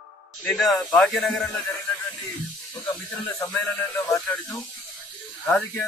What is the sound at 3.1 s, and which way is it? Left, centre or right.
Speech, centre.